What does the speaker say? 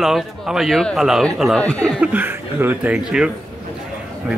Hello, how are you? Hello, hello. Good, thank you.